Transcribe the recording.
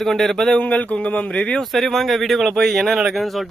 கொண்டு இருப்பது உங்கள் குங்குமம் ரிவ்யூ. சரி வாங்க வீடியோக்குள்ள போய் என்ன நடக்குதுன்னு சொல்லிட்டு.